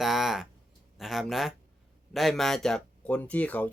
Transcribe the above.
ตา นะครับนะ ได้มาจากคนที่เขา